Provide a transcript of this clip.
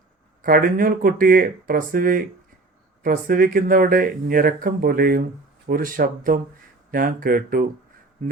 കടിഞ്ഞൂൽ കുട്ടിയെ പ്രസവിക്കുന്നവരുടെ ഞരക്കം പോലെയും ഒരു ശബ്ദം ഞാൻ കേട്ടു.